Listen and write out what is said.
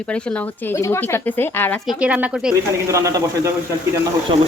Preparation নেওয়া হচ্ছে, এই যে মুরগি কাটতেছে। আর আজকে কে রান্না করবে? তো এখানে কিন্তু রান্নাটা বসাই দেওয়া হয়েছে। আর কি রান্না হচ্ছে?